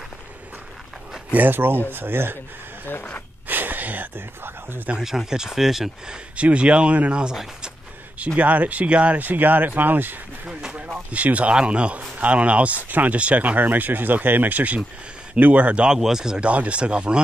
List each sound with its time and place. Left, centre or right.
1.3 s speech: right
3.4 s a sound: right
4.4 s speech: right
5.0 s speech: centre
6.3 s speech: right
8.4 s speech: right
10.4 s speech: centre
11.1 s speech: right
15.9 s speech: centre
16.3 s speech: right